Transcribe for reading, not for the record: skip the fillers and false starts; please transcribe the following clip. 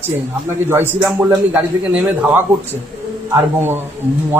আপনাকে জয় শ্রীরাম বললে আপনি গাড়ি থেকে নেমে ধাওয়া করছেন, আর।